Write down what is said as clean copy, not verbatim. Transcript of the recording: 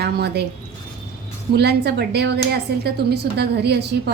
मध्ये मुलांचा बड्डे वगैरे असेल तर तुम्ही सुद्धा घरी अशी.